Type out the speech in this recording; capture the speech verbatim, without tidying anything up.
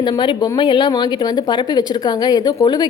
இந்த மாதிரி பொம்மையெல்லாம் வாங்கிட்டு வந்து பரப்பி வச்சிருக்காங்க. ஏதோ கொலு.